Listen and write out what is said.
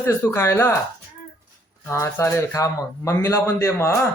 तू खायला? हा, चालेल, खा मग. मम्मीला पण दे मग हा.